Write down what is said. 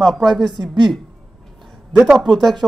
and Privacy Bill, Data Protection.